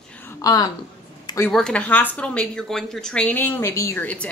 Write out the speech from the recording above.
Or you work in a hospital, maybe you're going through training, maybe it's